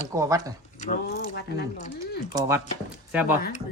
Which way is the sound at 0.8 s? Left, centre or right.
Left.